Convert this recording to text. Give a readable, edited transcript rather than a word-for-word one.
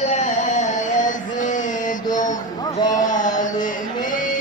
يزيد الظالمين.